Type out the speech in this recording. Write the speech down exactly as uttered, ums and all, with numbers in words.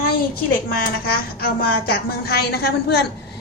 ให้ขี้เหล็กมานะคะ เอามาจากเมืองไทยนะคะเพื่อนๆ